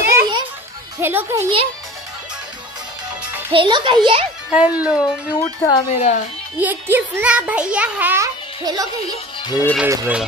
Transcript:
Hello कहिए, hello कहिए। Hello, mute था मेरा। ये किसना भैया है, हेलो कहिए।